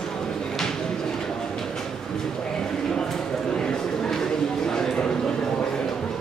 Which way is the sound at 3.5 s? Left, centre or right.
Left.